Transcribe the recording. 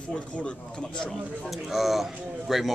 Fourth quarter, come up strong. Great.